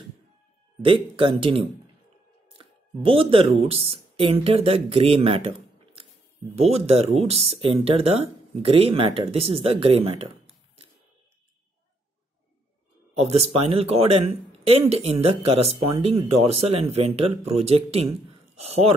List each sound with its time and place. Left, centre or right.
0.8 s speech: right
6.5 s speech: right
13.2 s speech: right